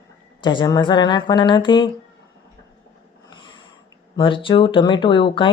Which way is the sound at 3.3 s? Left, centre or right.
Centre.